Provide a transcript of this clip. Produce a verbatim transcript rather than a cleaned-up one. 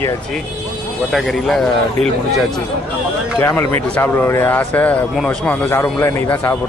ஆச்சு. ஒட்டக்கறியில் டீல் முடிச்சாச்சு. கேமல் மீட்டு சாப்பிட ஆசை. மூணு வருஷமாக வந்து சாப்பிட முடியல, இன்றைக்கி தான் சாப்பிட்றோம்.